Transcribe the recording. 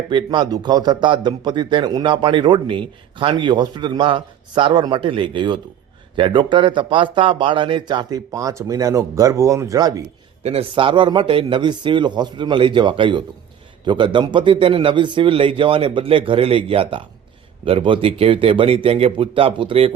પેટમાં દુખાવો થતા દંપતી તેને ઉનાપાણી રોડની ખાનગી હોસ્પિટલમાં સારવાર માટે લઈ ગયું હતું, જ્યાં ડોક્ટરે તપાસતા બાળાને 4થી 5 મહિનાનો ગર્ભ હોવાનું જણાવી તેને સારવાર માટે નવી સિવિલ હોસ્પિટલમાં લઈ જવા કહ્યું હતું. જોકે દંપતી તેને નવી સિવિલ લઈ જવાને બદલે ઘરે લઈ ગયા હતા. ગર્ભવતી કેવી રીતે બની તે અંગે પૂછતા પુત્રીએ.